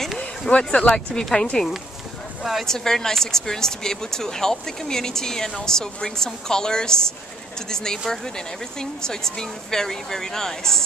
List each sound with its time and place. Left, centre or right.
0.2 s speech: left